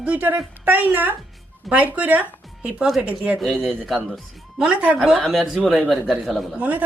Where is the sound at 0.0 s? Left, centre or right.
Right.